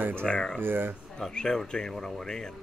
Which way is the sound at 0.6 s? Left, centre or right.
Right.